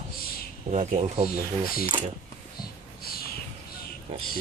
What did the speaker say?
without getting problems in the future. That's